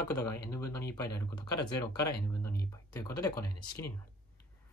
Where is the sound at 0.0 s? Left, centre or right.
Centre.